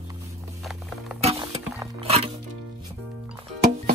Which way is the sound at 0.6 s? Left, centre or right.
Centre.